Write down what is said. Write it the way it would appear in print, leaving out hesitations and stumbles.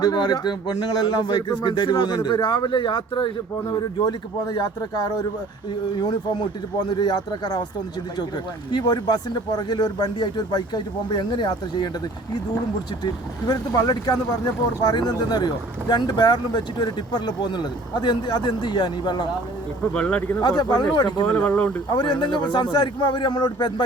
മാറിയിട്ട് പെണ്ണുങ്ങളെല്ലാം ബൈക്കിൽ സ്കിഡായിട്ട് പോകുന്നുണ്ട്. രാവിലെ യാത്ര പോകുന്ന ഒരു ജോലിക്ക് പോകുന്ന യാത്രക്കാർ, ഒരു യൂണിഫോം ഇട്ടിട്ട് പോകുന്ന ഒരു യാത്രക്കാരുടെ അവസ്ഥ ഒന്ന് ചിന്തിച്ച് നോക്ക്. ഈ ഒരു ബസ്സിന്റെ പുറകിൽ ഒരു വണ്ടിയായിട്ട് ഒരു ബൈക്കായിട്ട് പോകുമ്പോൾ എങ്ങനെ യാത്ര ചെയ്യേണ്ടത്? ഈ ധൂളും പിടിച്ചിട്ട് ഇവരടുത്ത് വെള്ളടിക്കാന്ന് പറഞ്ഞപ്പോൾ അവർ പറയുന്നത് എന്തെന്നറിയോ? രണ്ട് ബാരലും വെച്ചിട്ട് ഒരു ടിപ്പറിൽ പോകുന്നുള്ളത്. അതെന്ത് ചെയ്യാൻ ഈ വെള്ളം? ഇപ്പൊ വെള്ളം അടിക്കുന്ന അത് വെള്ളം അടിക്കുന്നില്ല. വെള്ളമുണ്ട്. അവരെന്തെങ്കിലും സംസാരിക്കുമ്പോൾ അവർ നമ്മളോട്.